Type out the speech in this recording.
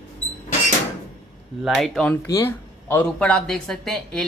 Light on किए और ऊपर आप देख सकते हैं।